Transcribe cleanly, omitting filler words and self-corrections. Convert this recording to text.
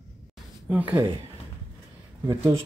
Okay, we got those